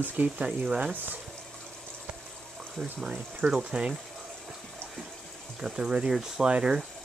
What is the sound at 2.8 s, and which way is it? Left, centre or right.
Speech, centre.